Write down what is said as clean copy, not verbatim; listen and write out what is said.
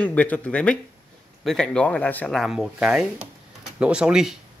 Biệt cho từng tay mic. Bên cạnh đó người ta sẽ làm một cái lỗ 6 ly.